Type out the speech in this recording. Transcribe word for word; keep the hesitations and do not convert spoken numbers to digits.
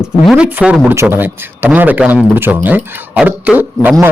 Unit four முடிச்ச உடனே, Tamil Nadu economy முடிச்ச உடனே, அடுத்து நம்ம.